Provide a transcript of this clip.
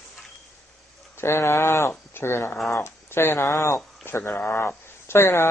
Check it out, check it out, check it out, check it out, check it out.